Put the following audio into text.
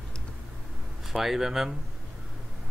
5 mm.